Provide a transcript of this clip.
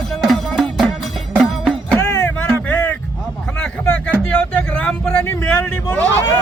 એ મારા ભેખ ખમા ખમા કરતી હોતે રામપરાની મેલડી બોલો.